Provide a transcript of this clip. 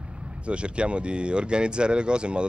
Cerchiamo di organizzare le cose in modo